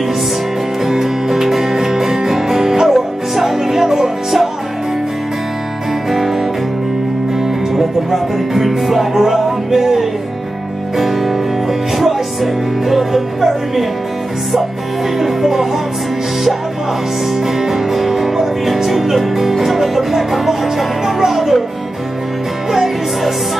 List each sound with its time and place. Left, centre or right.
0.8 s music: centre
7.7 s music: centre
12.8 s music: centre
15.1 s music: centre
17.6 s speech: centre
21.0 s music: centre
22.7 s music: centre